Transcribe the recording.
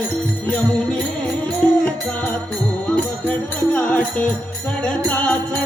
यमुनेचा तो अवघड घाट चढता.